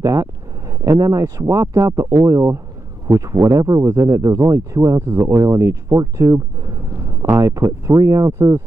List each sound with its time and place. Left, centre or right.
0.0 s speech: right
8.3 s speech: right